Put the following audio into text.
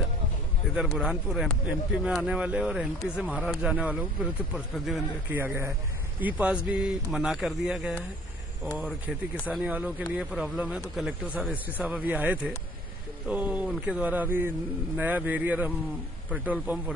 इधर बुरहानपुर एमपी में आने वाले और एमपी से महाराष्ट्र जाने वालों को प्रतिबंधित किया गया है। ई पास भी मना कर दिया गया है और खेती किसानी वालों के लिए प्रॉब्लम है। तो कलेक्टर साहब, एसपी साहब अभी आए थे, तो उनके द्वारा अभी नया बैरियर हम पेट्रोल पंप।